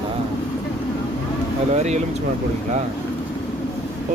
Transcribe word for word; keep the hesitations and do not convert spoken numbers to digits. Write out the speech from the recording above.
அதில் வேறு எலுமிச்சை பழம் போடுவீங்களா?